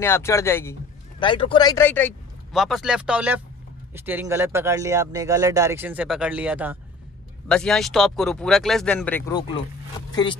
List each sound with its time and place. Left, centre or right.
0.0 s speech: centre